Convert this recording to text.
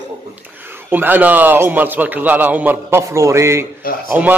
ومعنا عمر، تبارك الله على عمر بافلوري. عمر.